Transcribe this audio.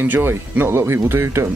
Enjoy. Not a lot of people do. Don't.